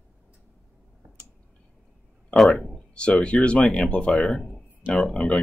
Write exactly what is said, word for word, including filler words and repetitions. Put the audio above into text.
All right, so here's my amplifier. Now I'm going